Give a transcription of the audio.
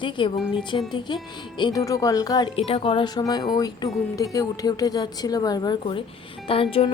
দিক এবং নিচের দিকে এই দুটো কলকা। আর এটা করার সময় ও একটু ঘুম থেকে উঠে উঠে যাচ্ছিলো বারবার করে, তার জন্য।